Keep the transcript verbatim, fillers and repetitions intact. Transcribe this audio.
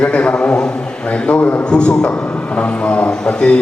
ఎందుకంటే మనము ఎన్నో చూస్తూ ఉంటాం మనం ఆ, ప్రతి.